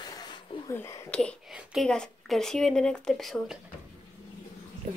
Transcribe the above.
Okay, guys, gonna see you in the next episode.